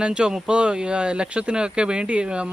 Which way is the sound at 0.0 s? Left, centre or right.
Centre.